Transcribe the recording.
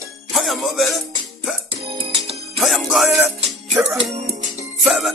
I am moving it. I am going it. Seven.